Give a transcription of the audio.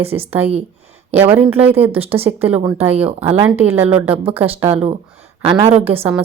ప్రవేశిస్తాయి. ఎవరింట్లో అయితే దుష్టశక్తులు ఉంటాయో అలాంటి ఇళ్లలో డబ్బు కష్టాలు, అనారోగ్య సమస్యలు.